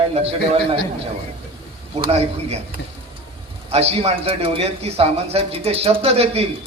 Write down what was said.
लक्ष ठेवायला नाही तुमच्यावर, पूर्ण ऐकून घ्या. अशी माणसं ठेवली आहेत की सामंत साहेब जिथे शब्द देतील.